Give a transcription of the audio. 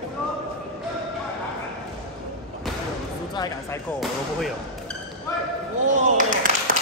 输这还敢塞够，我都不会有。哇！